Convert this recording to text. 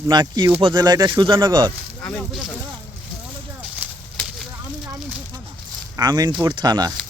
না কি উপজেলা এটা? সুজানগর, আমিনপুর থানা।